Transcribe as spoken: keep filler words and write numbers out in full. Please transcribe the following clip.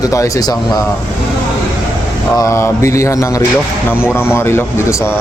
Dito tayo sa isang ah, ah, bilihan ng relo, ng murang mga relo dito sa